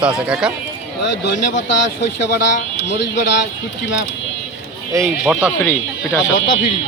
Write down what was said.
আছে কাকা? ধনিয়া পাতা, সরিষা বাটা, মরিচ বাটা, শুটকি মাছ। এই ভর্তা ফ্রি পিঠার সাথে? ভর্তা ফ্রি।